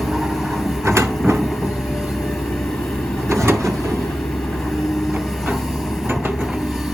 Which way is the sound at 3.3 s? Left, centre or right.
Right.